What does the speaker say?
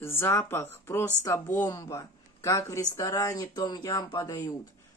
Запах просто бомба, как в ресторане том-ям подают.